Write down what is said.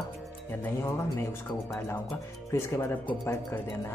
या नहीं होगा, मैं उसका उपाय लाऊंगा। फिर इसके बाद आपको बैक कर देना है।